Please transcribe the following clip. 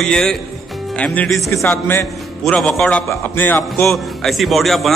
ये एम्यूनिटीज के साथ में पूरा वर्कआउट आप अपने आप को ऐसी बॉडी आप बना।